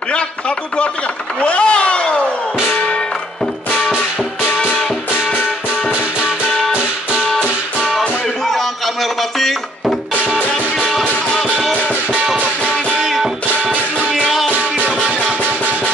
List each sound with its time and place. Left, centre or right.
1.4 s a sound: left
8.5 s music: centre
11.7 s music: right
13.0 s music: centre
14.1 s music: centre
14.9 s music: right